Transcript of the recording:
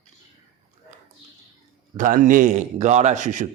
దాన్నే గాఢ సుషుప్తి.